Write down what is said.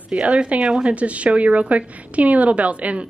The other thing I wanted to show you real quick, teeny little belt, and